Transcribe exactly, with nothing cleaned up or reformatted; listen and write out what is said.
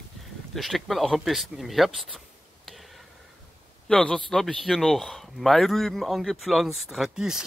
Den steckt man auch am besten im Herbst. Ja, ansonsten habe ich hier noch Mairüben angepflanzt, Radieschen.